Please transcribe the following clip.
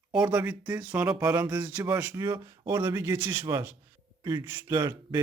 Orada bitti. Sonra parantez içi başlıyor. Orada bir geçiş var. 3, 4, 5.